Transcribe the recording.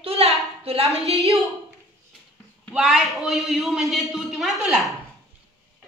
तुला. तुला म्हणजे you. YOU, you म्हणजे तू किंवा तुला.